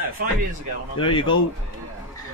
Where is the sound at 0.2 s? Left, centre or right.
Right.